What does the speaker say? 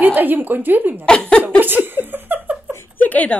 የጠይም ቆንጆ ይሉኛል ብዙ ሰዎች። የቀይ።